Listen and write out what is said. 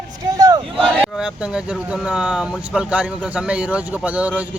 వ్యాప్తంగా జరుగుతున్న మున్సిపల్ కార్మికుల సమ్మె ఈ రోజుకు 10వ రోజుకు.